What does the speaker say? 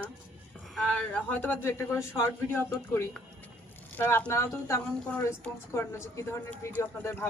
আর হয়তো বা দু একটা করে short video upload করি, কারণ আপনারাও তো তেমন কোনো রেসপন্স করেন না যে কি ধরনের ভিডিও আপনাদের ভালো।